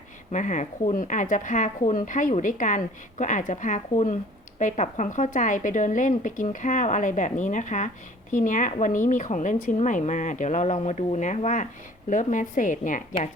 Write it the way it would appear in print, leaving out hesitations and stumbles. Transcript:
มาหาคุณอาจจะพาคุณถ้าอยู่ด้วยกัน ก็อาจจะพาคุณไปปรับความเข้าใจไปเดินเล่นไปกินข้าวอะไรแบบนี้นะคะ ทีเนี้ยวันนี้มีของเล่นชิ้นใหม่มา เดี๋ยวเราลองมาดูนะว่า Love Message เนี่ยอยากจะ